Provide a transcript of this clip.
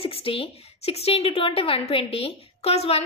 60, 60 into 2 అంటే 120, cos 1.